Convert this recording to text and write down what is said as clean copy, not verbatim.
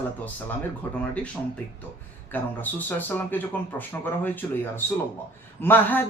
সালামের ঘটনাটি সম্পৃক্ত। কারণ রাসূল সাল্লাল্লাহু আলাইহি সাল্লামকে যখন প্রশ্ন করা হয়েছিল, ইয়া রাসূলুল্লাহ, মা।